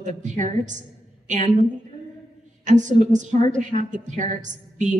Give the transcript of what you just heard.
The parent and the leader. And so it was hard to have the parents be